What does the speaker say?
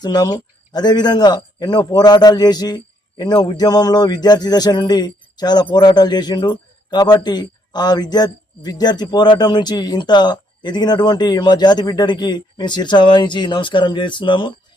అదేవిధంగా ఎన్నో పోరాటాలు చేసి ఎన్నో ఉద్యమంలో విద్యార్థి దశ నుండి చాలా పోరాటాలు చేసిండు. కాబట్టి ఆ విద్యార్థి పోరాటం నుంచి ఇంత ఎదిగినటువంటి మా జాతి బిడ్డడికి మేము శిరసావహించి నమస్కారం చేస్తున్నాము.